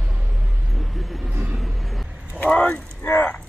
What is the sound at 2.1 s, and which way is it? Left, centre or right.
Vehicle, right.